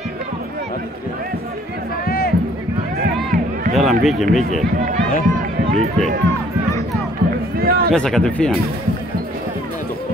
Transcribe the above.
Έλα, μπήκε, μπήκε. Μπήκε. Μέσα κατευθείαν.